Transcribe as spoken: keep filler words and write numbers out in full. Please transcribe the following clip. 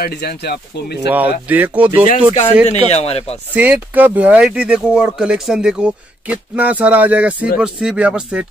Design से आपको मिल सकता है। देखो दोस्तों सेट नहीं है हमारे पास। सेट का वैरायटी देखो और कलेक्शन देखो कितना सारा आ जाएगा, सिर्फ और सिर्फ यहाँ पर सेट।